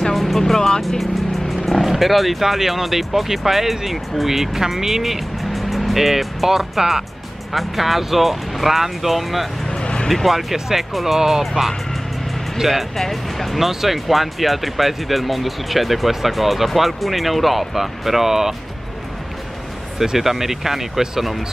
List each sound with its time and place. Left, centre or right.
0.1 s vehicle: centre
0.4 s speech: centre
1.9 s speech: centre
9.7 s music: left
10.0 s speech: centre
10.3 s speech: centre
20.2 s speech: centre